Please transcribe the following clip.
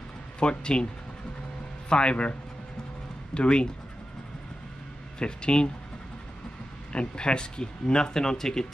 14, fiver, 3, 15, and pesky. Nothing on ticket.